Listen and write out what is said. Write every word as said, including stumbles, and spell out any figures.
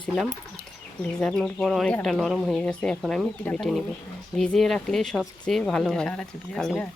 ছিলাম, ভেজানোর পর অনেকটা নরম হয়ে গেছে। এখন আমি বেটে নিব। ভিজিয়ে রাখলে সবচেয়ে ভালো হয়। কালো।